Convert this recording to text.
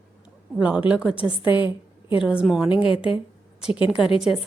వ్లాగ్లోకి వచ్చేస్తే ఈరోజు మార్నింగ్ అయితే చికెన్ కర్రీ చేశాను.